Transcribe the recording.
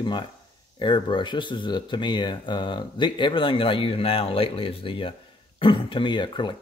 My airbrush. This is a Tamiya. Everything that I use now lately is the Tamiya acrylic.